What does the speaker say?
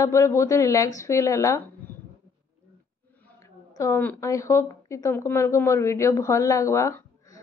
ପରେ ବହୁତ relax feel ହେଲା। ତ I Hope କି ତମକୁ ମାନଙ୍କୁ ମୋର୍ ଭିଡ଼ିଓ ଭଲ୍ ଲାଗ୍ବା।